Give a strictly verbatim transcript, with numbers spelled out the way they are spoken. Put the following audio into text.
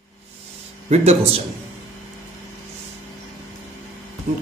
Read the question.